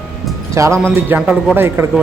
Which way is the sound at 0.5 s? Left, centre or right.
Right.